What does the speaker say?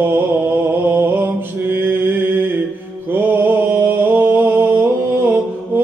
Ψυχών.